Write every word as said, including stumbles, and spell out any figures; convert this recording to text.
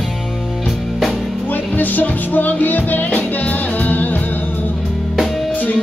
Wait, there's something's wrong here, baby. I see.